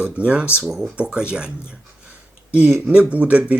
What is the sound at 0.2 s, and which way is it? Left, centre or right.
Speech, right.